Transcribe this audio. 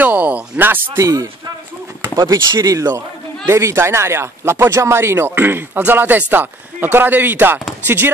Nasti, poi Piccirillo, De Vita in area, l'appoggia a Marino, alza la testa, ancora De Vita, si gira.